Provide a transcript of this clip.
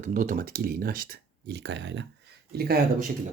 Otomatik iliğini açtı. İlik ayağıyla. İlik ayağı da bu şekilde.